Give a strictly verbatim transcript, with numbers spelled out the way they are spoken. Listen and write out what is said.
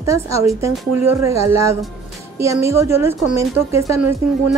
Ahorita en julio regalado. Y amigos, yo les comento que esta no es ninguna